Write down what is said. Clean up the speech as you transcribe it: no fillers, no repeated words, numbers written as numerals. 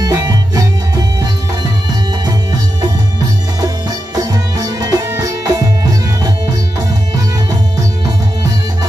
(no speech)